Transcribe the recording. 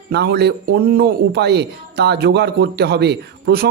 না হলে অন্য উপায়ে তা জোগাড় করতে হবে।